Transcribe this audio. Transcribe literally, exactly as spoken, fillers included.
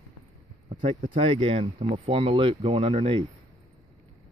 I take the tag end, I'm gonna form a loop going underneath.